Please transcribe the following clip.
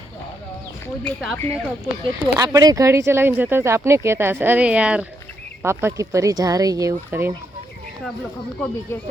કોઈ દિવસ આપને તો કોઈ કહેતું હશે. આપણે ગાડી ચલાવીને જતા તો આપને કહેતા હશે, "અરે યાર, પાપા કી પરી જા રહી હે," એવું કરીને. सब लोग हमको भी कहते.